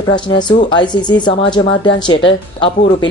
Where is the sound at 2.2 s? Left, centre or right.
Left.